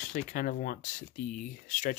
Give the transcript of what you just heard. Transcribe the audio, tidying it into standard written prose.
Actually kind of want the stretch.